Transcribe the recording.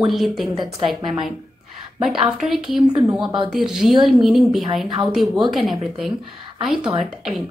Only thing that struck my mind. But after I came to know about the real meaning behind how they work and everything, I thought, I mean,